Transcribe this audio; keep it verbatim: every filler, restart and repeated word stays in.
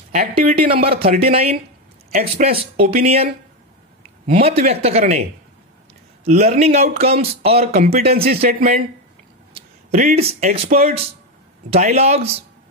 Activity number thirty nine, express opinion, मत व्यक्त करणे. Learning outcomes or competency statement. Reads excerpts, dialogues.